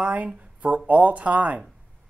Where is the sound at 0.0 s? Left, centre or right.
Right.